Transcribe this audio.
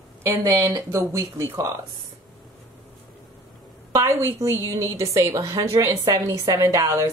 And then the weekly cost. Bi-weekly, you need to save $177.